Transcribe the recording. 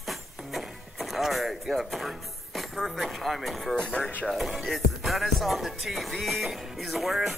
All right, yeah, perfect timing for a merch ad. It's Dennis on the TV. He's wearing